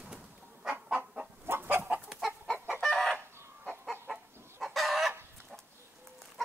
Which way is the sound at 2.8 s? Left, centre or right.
Centre.